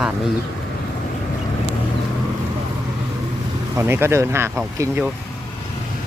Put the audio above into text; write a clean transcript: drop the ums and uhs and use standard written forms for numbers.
านี ตอนนี้ก็เดินหาของกินอยู่